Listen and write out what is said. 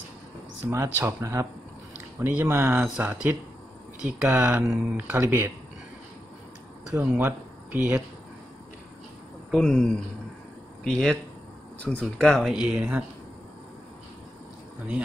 Smart Shop นะครับ วันนี้จะมาสาธิตวิธีการ calibrate เครื่องวัด pH รุ่น pH 009 IA นะฮะ อันนี้